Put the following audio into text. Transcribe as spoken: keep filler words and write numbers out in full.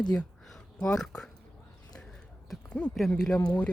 Парк. Так, ну, прям біля моря.